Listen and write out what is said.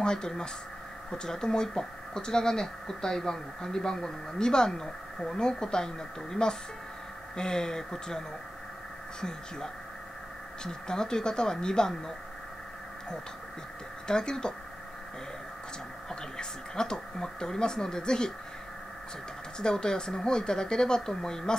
入っております。こちらともう1本。こちらがね、個体番号、管理番号のが2番の方の個体になっております。こちらの雰囲気が気に入ったなという方は2番の方と言っていただけると、こちらも分かりやすいかなと思っておりますので、ぜひそういった形でお問い合わせの方いただければと思います。